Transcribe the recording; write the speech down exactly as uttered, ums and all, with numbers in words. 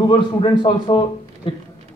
Were students also.